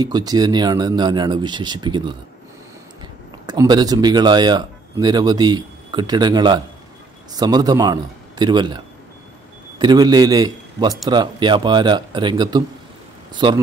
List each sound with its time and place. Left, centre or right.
0.0 s speech: centre
3.4 s a man's voice: centre